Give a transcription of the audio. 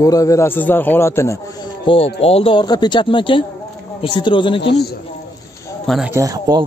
Ko'raverasizlar holatini. Xo'p, oldi orqa pechatmi aka? Bu sitr o'zinikimi? Mana aka, oldi.